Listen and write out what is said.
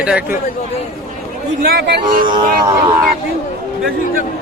এটা একটু তুই না পারিস বেশি।